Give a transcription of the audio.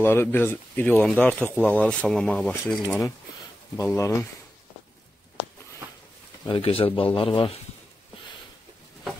Biraz iri olanda artıq qulaqları sallamağa başlayır bunların, balların. Belə gözəl ballar var.